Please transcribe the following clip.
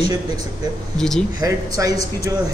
Shape देख सकते हैं। जी जी। हेड साइज की जो।